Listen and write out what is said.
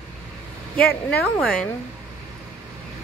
Yet no one.